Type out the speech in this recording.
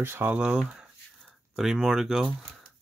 Holo. 3 more to go.